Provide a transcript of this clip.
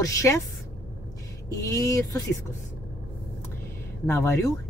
Борщес і сосискос. Наварю.